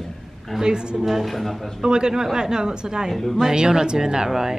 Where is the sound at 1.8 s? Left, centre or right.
Right.